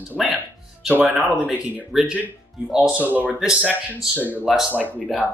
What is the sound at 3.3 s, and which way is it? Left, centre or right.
Speech, centre.